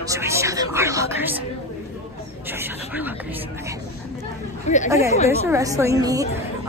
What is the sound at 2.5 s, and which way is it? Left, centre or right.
Speech, centre.